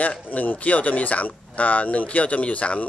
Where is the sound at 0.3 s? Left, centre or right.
Left.